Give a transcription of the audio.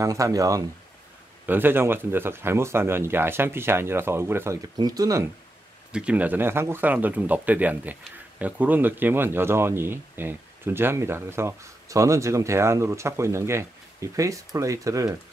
사면 면세점 같은 데서 잘못 사면 이게 아시안핏이 아니라서 얼굴에서 이렇게 붕 뜨는 느낌 나잖아요. 한국 사람들은 좀 넙대대한데 그런 느낌은 여전히 존재합니다. 그래서 저는 지금 대안으로 찾고 있는 게 이 페이스 플레이트를